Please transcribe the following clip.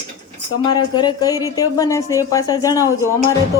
તમારા ઘરે કઈ રીતે બને છે એ પાછા જણાવજો. અમારે તો.